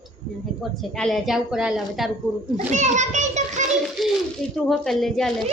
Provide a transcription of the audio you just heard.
હે કોટ છે. હાલે જા ઉપર, હાલ હવે તારું પૂરું. એ તું હોકલ લે, જા લે.